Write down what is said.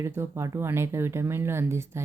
తో పాటు అనేక విటమిన్లు అందిస్తాయి.